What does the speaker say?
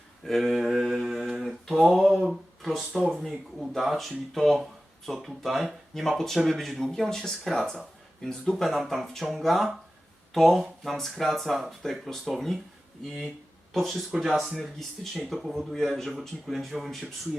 To prostownik uda, czyli to, co tutaj, nie ma potrzeby być długi, on się skraca. Więc dupę nam tam wciąga, to nam skraca tutaj prostownik i to wszystko działa synergistycznie i to powoduje, że w odcinku lędźwiowym się psuje.